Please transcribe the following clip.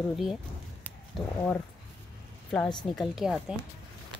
ज़रूरी है, तो और फ्लावर्स निकल के आते हैं।